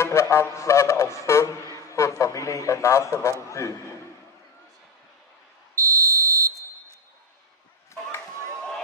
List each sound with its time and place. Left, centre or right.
0.0 s a man's voice: left
5.9 s fire alarm: right